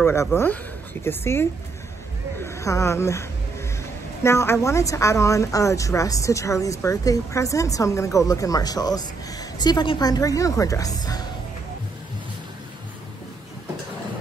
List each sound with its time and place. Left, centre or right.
0.0 s a woman's voice: centre